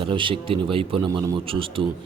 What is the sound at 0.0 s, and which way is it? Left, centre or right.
A man's voice, right.